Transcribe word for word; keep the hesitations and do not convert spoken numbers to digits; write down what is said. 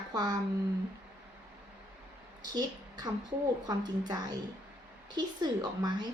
ความคิดคำพูดความจริงใจ ที่สื่อออกมาให้